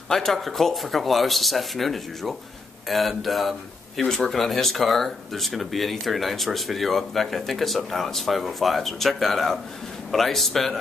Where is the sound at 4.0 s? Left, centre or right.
Centre.